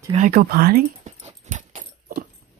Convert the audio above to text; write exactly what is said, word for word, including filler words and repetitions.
Do you gotta go potty?